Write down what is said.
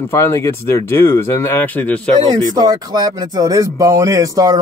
Finally gets their dues, and actually there's several people. They didn't start clapping until this bonehead started